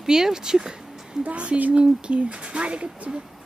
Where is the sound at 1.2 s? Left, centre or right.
Right.